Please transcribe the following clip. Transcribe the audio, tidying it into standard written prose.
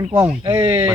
কম।